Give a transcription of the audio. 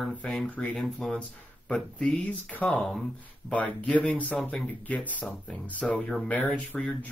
Fame, create influence. But these come by giving something to get something. So your marriage for your